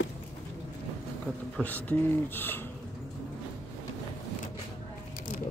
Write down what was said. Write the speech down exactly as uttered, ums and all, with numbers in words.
Got the Prestige.